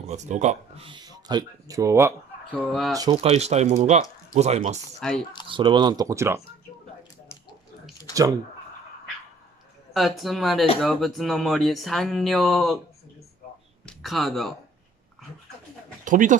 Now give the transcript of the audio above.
5月10日。はい、今日は紹介したいものがございます。はい。それはなんとこちら。じゃん。集まれ動物の森サンリオカード。飛び出